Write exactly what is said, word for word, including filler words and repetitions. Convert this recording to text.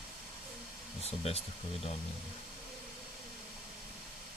В особистих повідомленнях.